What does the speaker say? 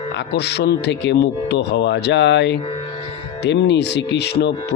আকর্ষণ থেকে মুক্ত হওয়া যায়। তেমনি শ্রীকৃষ্ণ।